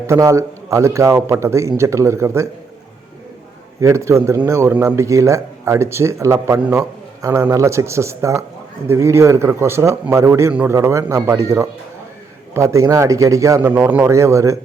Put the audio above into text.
Ethanol அழுக்காகப்பட்டது இன்ஜெக்டரில் இருக்கிறது எடுத்துகிட்டு வந்துருன்னு ஒரு நம்பிக்கையில் அடித்து எல்லாம் பண்ணோம். ஆனால் நல்ல சக்ஸஸ் தான். இந்த வீடியோ இருக்கிறக்கோசரம் மறுபடியும் இன்னொரு தடவை நாம் படிக்கிறோம். பார்த்தீங்கன்னா அடிக்கடிக்க அந்த நொர நொறையே வரும்.